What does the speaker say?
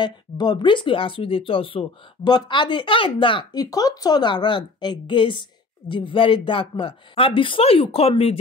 Bobrisky as we dey talk so. But at the end now, e come turn around against the Very Dark Man. And before you come media.